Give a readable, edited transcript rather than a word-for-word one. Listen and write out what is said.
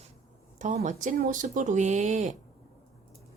더 멋진 모습을 위해.